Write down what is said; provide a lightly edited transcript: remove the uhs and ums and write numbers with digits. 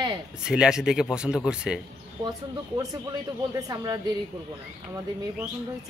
ছেলে আসে দেখে পছন্দ করছে? পছন্দ করছে বলেই তো বলতেছে আমরা আর দেরি করব না, আমাদের মেয়ে পছন্দ হয়েছে।